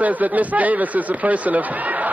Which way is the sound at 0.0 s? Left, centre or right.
Right.